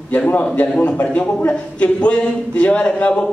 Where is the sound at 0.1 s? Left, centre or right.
Left.